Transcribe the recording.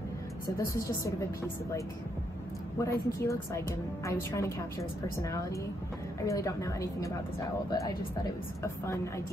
So this was just sort of a piece of like what I think he looks like, and I was trying to capture his personality. I really don't know anything about this owl, but I just thought it was a fun idea.